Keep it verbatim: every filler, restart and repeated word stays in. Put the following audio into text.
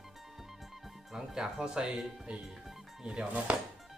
หลังจากเขาใส่ไอ้นี่แล้วเนาะ